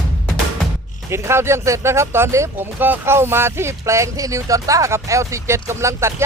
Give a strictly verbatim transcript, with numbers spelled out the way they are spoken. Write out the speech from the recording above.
กินข้าวเที่ยงเสร็จนะครับ ตอนนี้ผมก็เข้ามาที่แปลงที่นิวจอนต้ากับ แอล สี่สิบเจ็ด กำลังตัดหญ้า